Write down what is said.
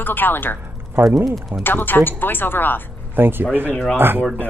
Google Calendar. Pardon me. 1, 2, 3. Double tap. Voiceover off. Thank you. Or even your onboard.